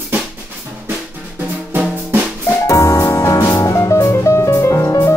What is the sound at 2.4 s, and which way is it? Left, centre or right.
Music, left.